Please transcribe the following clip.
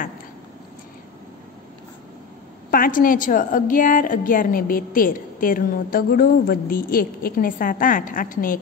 5 ને 6 11, 11 ને 2 13, 13નો તગડો વધી 1, 1 ને 7 8, 8 ને 1.